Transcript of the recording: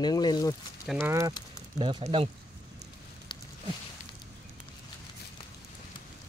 Nướng lên luôn cho nó đỡ phải đông.